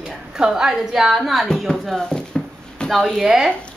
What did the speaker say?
可爱的家，那里有着老爷。